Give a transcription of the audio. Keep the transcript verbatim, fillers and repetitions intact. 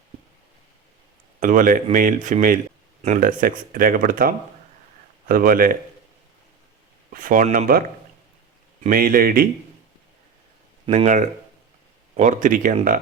അതുപോലെ mail, female, നിങ്ങളുടെ sex രേഖപ്പെടുത്താം. അതുപോലെ phone number, mail I D, നിങ്ങൾ ഓർത്തിരിക്കേണ്ട.